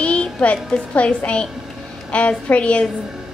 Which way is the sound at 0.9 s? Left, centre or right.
Left.